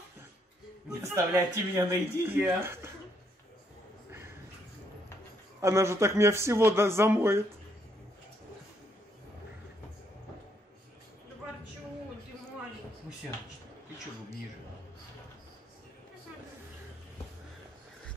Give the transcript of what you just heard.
Не оставляйте меня наедине. Она же так меня всего замоет. Да ворчун, ты маленький. Мусяночка, ты че бубнишь?